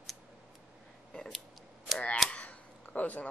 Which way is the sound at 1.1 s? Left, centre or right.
Centre.